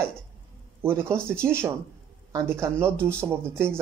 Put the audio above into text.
With the constitution, and they cannot do some of the things.